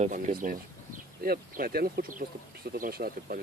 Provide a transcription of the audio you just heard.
Таке було. Лісничий. Я, знаєте, я не хочу просто після того починати, пан.